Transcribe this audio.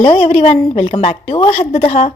Hello everyone, welcome back to అద్భుత.